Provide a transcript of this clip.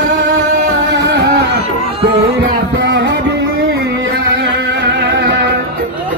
কইরা।